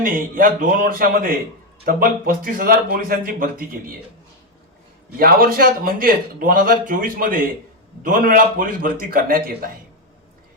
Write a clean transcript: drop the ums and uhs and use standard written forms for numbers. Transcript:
या 2 वर्षामध्ये तब्बल 35,000 पोलिसांची भरती केली आहे. या वर्षात म्हणजेच 2024 मध्ये दोन वेळा पोलीस भरती करण्यात येत आहे.